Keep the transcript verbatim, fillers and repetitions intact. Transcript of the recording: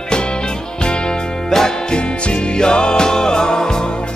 Back into your arms.